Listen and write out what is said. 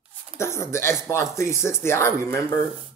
That's not the Xbox 360 I remember.